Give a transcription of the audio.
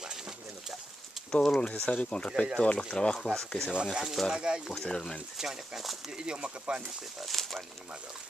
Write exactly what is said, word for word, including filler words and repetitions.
Todo lo necesario con respecto a los trabajos que se van a efectuar posteriormente.